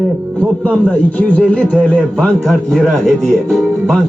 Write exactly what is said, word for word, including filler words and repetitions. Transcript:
Toplamda iki yüz elli T L Bankkart lira hediye. Bank